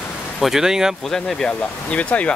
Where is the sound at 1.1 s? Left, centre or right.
Centre.